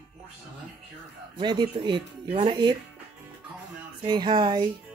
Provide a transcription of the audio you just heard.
Ready to eat. You wanna eat? Say hi.